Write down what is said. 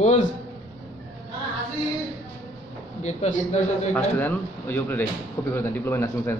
Gate pass. ফার্স্টে দেন, ওই যে উপরে কপি করে দেন, diploma nursing science.